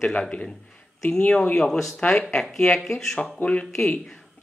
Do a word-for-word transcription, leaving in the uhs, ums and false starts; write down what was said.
লাগলেন। তিনিও ওই অবস্থায় একে একে সকলকেই।